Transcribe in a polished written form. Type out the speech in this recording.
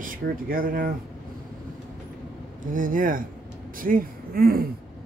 Screw it together now. And then yeah, see?